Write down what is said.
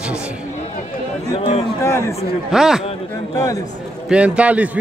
हाँ? 45।